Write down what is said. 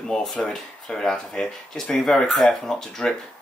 More fluid out of here. Just being very careful not to drip.